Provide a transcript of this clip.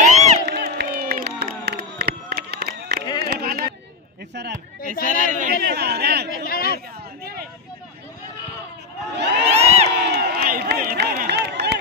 SRR. SRR.